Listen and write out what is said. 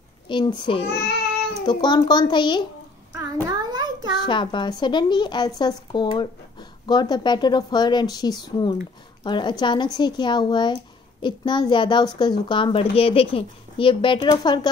इनसे। तो कौन कौन था ये? शाबाश। Suddenly Elsa's cold got the better of her and she swooned. और अचानक से क्या हुआ है, इतना ज़्यादा उसका ज़ुकाम बढ़ गया है। देखें, ये better of her का।